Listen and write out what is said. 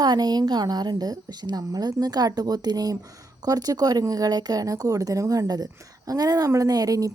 ആനയെയും കാണാറുണ്ട്. പക്ഷെ നമ്മളിന്ന് കാട്ടുപോത്തിനെയും കുറച്ച് കുരങ്ങുകളെയൊക്കെയാണ് കൂടുതലും കണ്ടത്. അങ്ങനെ നമ്മൾ നേരെ ഇനി.